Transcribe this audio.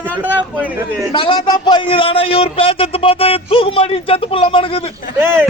போயினுக்குது. நல்லா தான் போய்ங்குது. ஆனா இவர் பேசுறது பார்த்தா தூக்கு மாட்டி செத்து புள்ளமானுக்குது. டேய்.